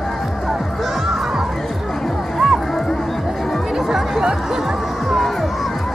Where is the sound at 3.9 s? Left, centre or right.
Right.